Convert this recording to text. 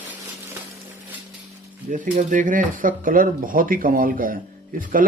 जैसे कि आप देख रहे हैं इसका कलर बहुत ही कमाल का है। इस कलर।